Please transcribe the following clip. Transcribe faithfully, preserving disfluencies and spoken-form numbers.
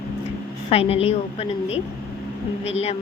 Finally open ఉంది, వెళ్ళాము.